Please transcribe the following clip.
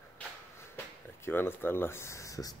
Aquí van a estar las.